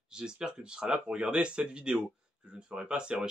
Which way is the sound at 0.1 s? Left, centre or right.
Centre.